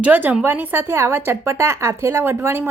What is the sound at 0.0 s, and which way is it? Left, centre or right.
A woman's voice, right.